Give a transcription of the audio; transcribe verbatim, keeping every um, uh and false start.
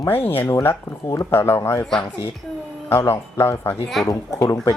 ไม่ไงหนูรักคุณครูหรือเปล่าลองเล่าให้ฟังสิ เอาลองเล่าให้ฟังที่ครูลุงครูลุงเป็น